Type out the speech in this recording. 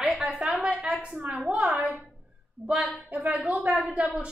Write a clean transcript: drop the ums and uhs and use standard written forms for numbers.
I found my x and my y, but if I go back to double